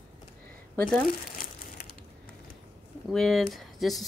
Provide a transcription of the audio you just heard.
with them. With this.